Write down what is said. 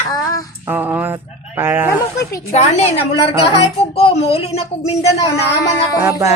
Oo, para Gani na mulargahay pug ko, muuli na kog Mindanao, naaman ako. Bye-bye.